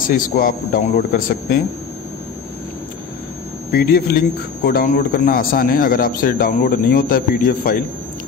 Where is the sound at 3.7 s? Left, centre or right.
Left.